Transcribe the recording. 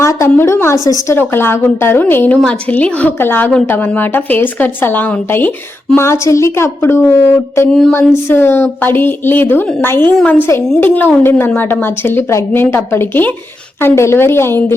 మా తమ్ముడు మా సిస్టర్ ఒకలాగుంటారు, నేను మా చెల్లి ఒకలాగుంటాం అనమాట. ఫేస్ కట్స్ అలా ఉంటాయి. మా చెల్లికి అప్పుడు 10 మంత్స్ పడి లేదు, 9 మంత్స్ ఎండింగ్లో ఉండిందనమాట మా చెల్లి ప్రెగ్నెంట్ అప్పటికి. అండ్ డెలివరీ అయింది.